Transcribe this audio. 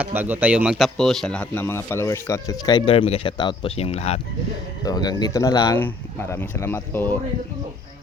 Bago tayo magtapos, sa lahat ng mga followers ko at subscriber, mega shout out po sa inyong lahat. So hanggang dito na lang. Maraming salamat po.